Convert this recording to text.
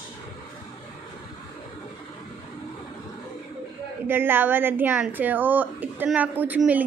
इधर लावा था ध्यान से। ओ इतना कुछ मिल।